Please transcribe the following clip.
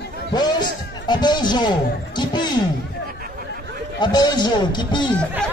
First, Abezo Kipi. Abezo Kipi.